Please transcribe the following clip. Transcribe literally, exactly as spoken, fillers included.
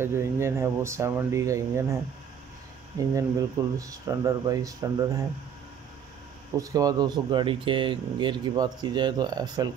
जो इंजन है वो सेवन डी का इंजन है। इंजन बिल्कुल standard by standard है। उसके बाद दोस्तों गाड़ी के गियर की बात की जाए तो एफ एल।